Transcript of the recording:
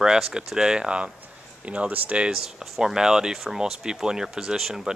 Nebraska today. You know, this day is a formality for most people in your position, but